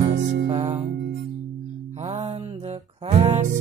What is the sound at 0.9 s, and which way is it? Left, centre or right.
Music, right.